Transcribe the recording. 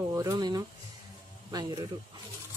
ഓരോന്നിനും ഭയങ്കര ഒരു.